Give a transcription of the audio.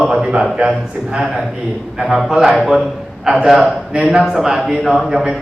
ปฏิบัติกัน 15 นาทีนะครับ เพราะหลายคนอาจจะเน้นนั่งสมาธิเนาะยังไม่